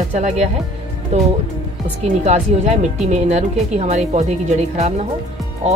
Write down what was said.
चला गया है तो उसकी निकासी हो जाए, मिट्टी में न रुके कि हमारे पौधे की जड़ें खराब ना हो। और।